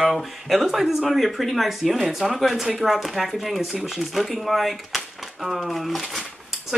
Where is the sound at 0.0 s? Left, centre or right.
Centre.